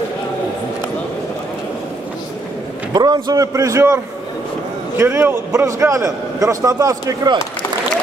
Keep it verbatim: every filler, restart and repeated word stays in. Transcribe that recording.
Бронзовый призер Кирилл Брызгалин, Краснодарский край.